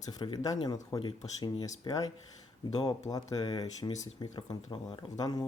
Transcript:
Цифрові дані надходять по шині SPI до плати, що містить мікроконтролер. В даному